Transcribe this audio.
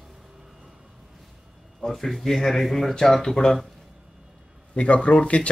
और फिर ये है रेगुलर 4 टुकड़ा, एक अखरोट के।